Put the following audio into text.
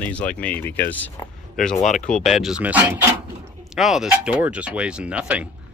These like me, because there's a lot of cool badges missing. Oh, this door just weighs nothing.